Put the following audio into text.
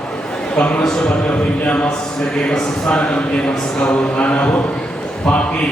Communist party of India മാർക്സിസ്റ്റിന്റെ Kerala സംസ്ഥാന committee അംഗം സഖാവ് ആനാവൂർ, പാർട്ടി.